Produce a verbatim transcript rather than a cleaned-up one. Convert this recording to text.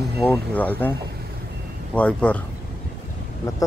वो निकालते हैं वाइपर। लगता।